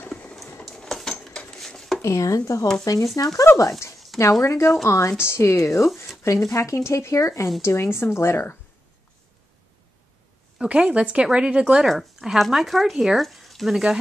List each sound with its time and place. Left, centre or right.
0.7 s cutlery: centre
1.5 s dishes: centre
2.0 s speech: left
3.5 s speech: left
4.4 s speech: left
6.2 s speech: left
7.6 s speech: left
10.6 s speech: centre
11.9 s speech: centre